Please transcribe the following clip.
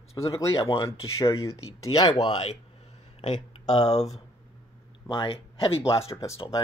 Specifically, I wanted to show you the DIY of my heavy blaster pistol that